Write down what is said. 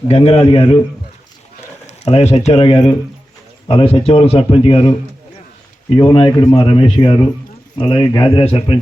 గంగరాజు గారు, అలాగే సత్యారావు గారు, అలాగే సత్యవరం సర్పంచ్ గారు, యువ నాయకుడు మా రమేష్ గారు, అలాగే గాదిరాజ్ సర్పంచ్.